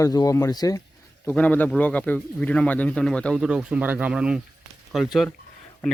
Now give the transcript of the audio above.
જોવા મળશે. તો ઘણા બધા બ્લોગ આપણે વિડીયોના માધ્યમથી તમને બતાવતો રહું છું મારા ગામડાનું કલ્ચર અને.